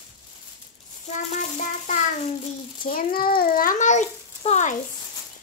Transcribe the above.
Selamat datang di channel Ramalik Toys.